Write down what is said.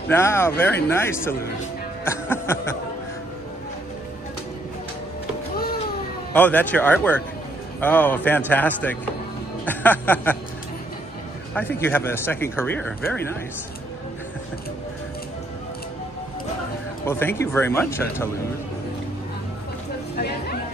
No, very nice, Toloud. Oh, that's your artwork. Oh, fantastic. I think you have a second career. Very nice. Well, thank you very much, Toloud.